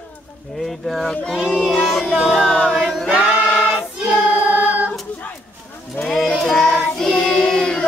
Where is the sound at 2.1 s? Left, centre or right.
Centre.